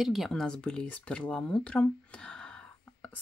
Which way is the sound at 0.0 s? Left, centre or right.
Centre.